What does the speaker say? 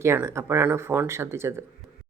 അപ്പോഴാണ് ഫോൺ ശബ്ദിച്ചത്.